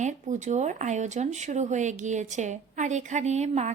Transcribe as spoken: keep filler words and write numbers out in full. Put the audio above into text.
পুজোর আয়োজন শুরু হয়ে গিয়েছে। আর এখানে মা।